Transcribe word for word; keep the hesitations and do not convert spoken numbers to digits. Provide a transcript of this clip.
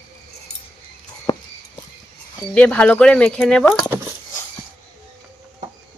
দিয়ে ভালো করে মেখে নেব।